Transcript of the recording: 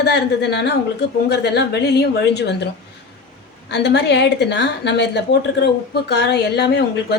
இருந்ததுன்னா உங்களுக்கு பொங்குறதெல்லாம் வெளியிலையும் வழிஞ்சு வந்துடும். அந்த மாதிரி ஆயிடுத்துன்னா நம்ம இதில் போட்டிருக்கிற உப்பு காரம் எல்லாமே உங்களுக்கு.